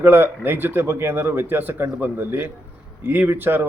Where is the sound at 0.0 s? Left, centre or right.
Right.